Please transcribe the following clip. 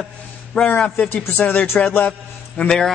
Right around 50% of their tread left, and they are